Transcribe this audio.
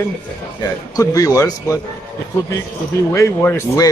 Yeah, could be worse, but it could be way worse. Way.